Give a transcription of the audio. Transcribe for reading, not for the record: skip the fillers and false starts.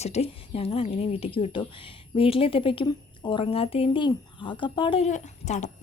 വെച്ചിട്ട് ഞങ്ങളങ്ങനെ വീട്ടിലേക്ക് വിട്ടു. വീട്ടിലെത്തിയപ്പോഴേക്കും ഉറങ്ങാത്തതിന്റെയും ആകപ്പാടൊരു ചടപ്പ്.